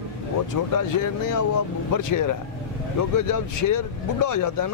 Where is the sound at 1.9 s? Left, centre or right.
Left.